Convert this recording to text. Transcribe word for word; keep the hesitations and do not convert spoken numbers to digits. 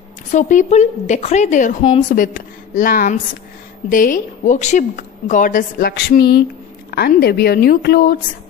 So people decorate their homes with lamps, they worship goddess Lakshmi and they wear new clothes.